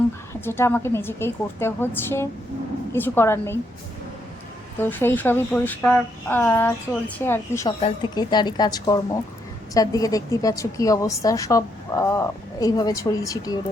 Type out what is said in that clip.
যেটা আমাকে নিজেকেই করতে হচ্ছে, কিছু করার নেই। তো সেই সবই পরিষ্কার চলছে আর কি সকাল থেকেই তারই কাজকর্ম। চারদিকে দেখতেই পাচ্ছ কী অবস্থা, সব এইভাবে ছড়িয়ে ছিটিয়ে।